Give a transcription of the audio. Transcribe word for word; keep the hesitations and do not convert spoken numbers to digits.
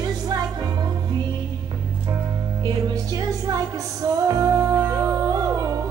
Just like a movie, it was just like a song.